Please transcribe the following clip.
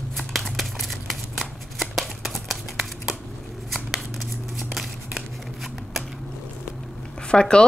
Freckle.